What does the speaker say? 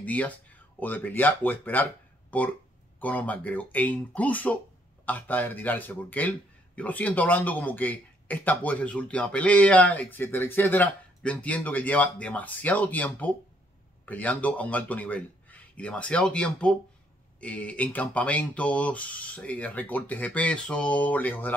Díaz o de pelear o esperar por Conor McGregor e incluso hasta de retirarse, porque él, yo lo siento hablando como que esta puede ser su última pelea, etcétera, etcétera. Yo entiendo que lleva demasiado tiempo peleando a un alto nivel y demasiado tiempo en campamentos, recortes de peso, lejos de la